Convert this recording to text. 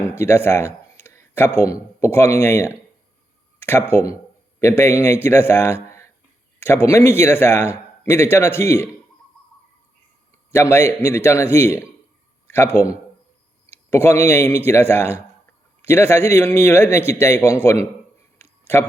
จิตอาสา ครับผม ปกครองยังไงเนี่ย ครับผม เปลี่ยนแปลงยังไงจิตอาสา ครับผม ไม่มีจิตอาสา มีแต่เจ้าหน้าที่ จำไว้ มีแต่เจ้าหน้าที่ ครับผม ปกครองยังไงมีจิตอาสา จิตอาสาที่ดีมันมีอยู่แล้วในจิตใจของคน ครับ